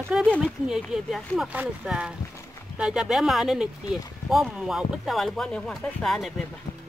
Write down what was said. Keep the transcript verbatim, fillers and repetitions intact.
Kakra bi a mɛtumi adua bi ase mafa no saa. Na agya bɛrima ne ne teɛ, wɔmmoa wo. Wote awale bɔne ho a, sɛ saa na ɛbɛba.